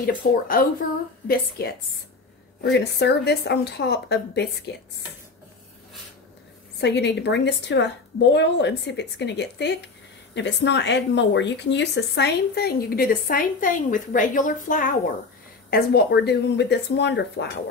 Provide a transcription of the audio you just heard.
To pour over biscuits. We're going to serve this on top of biscuits. So you need to bring this to a boil and see if it's going to get thick. If it's not, add more. You can use the same thing. You can do the same thing with regular flour as what we're doing with this Wonderflour.